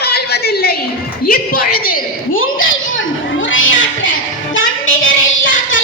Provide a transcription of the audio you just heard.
வாழ்வதில்லை. இப்பொழுது உங்கள் முன் உரையாற்ற தன்னிகரில்லா.